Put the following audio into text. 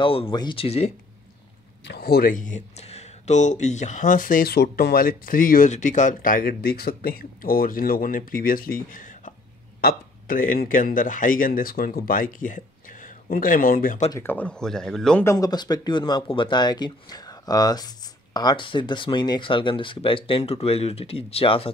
और वही चीज़ें हो रही है। तो यहाँ से शॉर्ट टर्म वाले 3 USDT का टारगेट देख सकते हैं और जिन लोगों ने previously up trend के अंदर हाई के अंदर इसको इनको बाय किया है उनका अमाउंट भी यहाँ पर रिकवर हो जाएगा। लॉन्ग टर्म का पर्सपेक्टिव तो मैं आपको बताया कि 8 से 10 महीने एक साल के अंदर इसकी price 10 to 12 USDT जा सकती।